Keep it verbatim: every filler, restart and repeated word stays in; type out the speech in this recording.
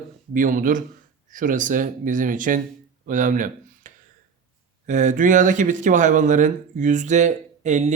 Biyomudur. Şurası bizim için önemli. Dünyadaki bitki ve hayvanların yüzde elli.